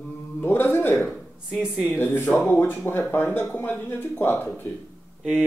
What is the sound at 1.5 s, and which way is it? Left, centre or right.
Speech, centre.